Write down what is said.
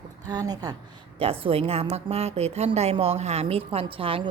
ทุกท่านเลยค่ะ จะสวยงามมากๆเลยท่านใดมองหามีดควานช้างอยู่